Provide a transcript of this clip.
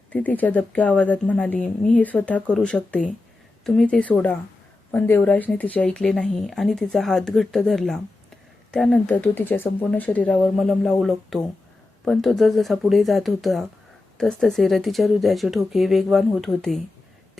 ती तिच्या दबक्या आवाजात म्हणाली, "मी हे स्वतः करू शकते, तुम्ही ते सोडा." पण देवराजने तिचे ऐकले नाही आणि तिचा हात घट्ट धरला. त्यानंतर तो तिच्या संपूर्ण शरीरावर मलम लावू लागतो. पण तो जसजसा पुढे जात होता तसतसे रतीच्या हृदयाचे ठोके वेगवान होत होते.